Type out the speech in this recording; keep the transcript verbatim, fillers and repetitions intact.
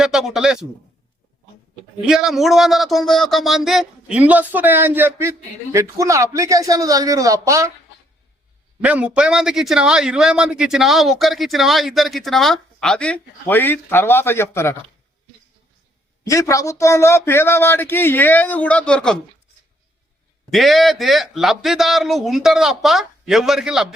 చెత్త బుట్టలేసుడు. ఇవాళ మూడు వందల తొంభై ఒక్క మంది ఇండ్లు వస్తున్నాయని చెప్పి పెట్టుకున్న అప్లికేషన్లు చదివిరు తప్ప మేము ముప్పై మందికి ఇచ్చినావా, ఇరవై మందికి ఇచ్చినావా, ఒక్కరికి ఇచ్చినావా, ఇద్దరికి ఇచ్చినావా, అది పోయి తర్వాత చెప్తారట. ఈ ప్రభుత్వంలో పేదవాడికి ఏది కూడా దొరకదు. They they లబ్ధిదారులు ఉంటారు తప్ప ఎవ్వరికి లబ్ధి.